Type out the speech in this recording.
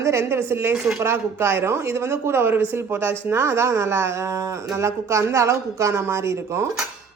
வந்து 2 விசில்லேயே சூப்பராக குக் ஆயிரும். இது வந்து கூட ஒரு விசில் போட்டாச்சுன்னா அதான் நல்லா நல்லா குக், அந்த அளவு குக்கான மாதிரி இருக்கும்.